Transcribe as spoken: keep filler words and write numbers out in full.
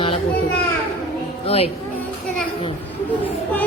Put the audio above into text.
നാളെ കൂട്ടും. ഓയ്. ഉം.